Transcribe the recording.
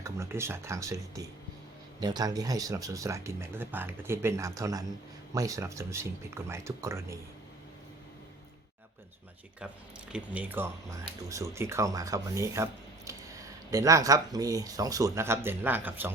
คำนวณคณิตศาสตร์ทางสถิติ แนวทางที่ให้สนับสนุนสลากกินแบ่งรัฐบาลประเทศเวียดนามเท่านั้น ไม่สนับสนุนสิ่งผิดกฎหมายทุกกรณี ครับเพื่อนสมาชิกครับ คลิปนี้ก็มาดูสูตรที่เข้ามาครับวันนี้ครับ เด่นล่างครับมี 2 สูตรนะครับ เด่นล่างกับ